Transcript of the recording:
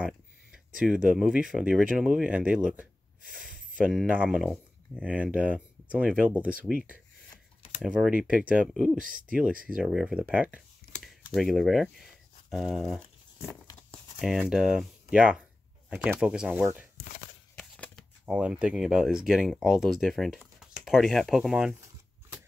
To the movie from the original movie, and they look phenomenal. And it's only available this week. I've already picked up, ooh, Steelix. These are rare for the pack. Regular rare. Yeah, I can't focus on work. All I'm thinking about is getting all those different party hat Pokemon.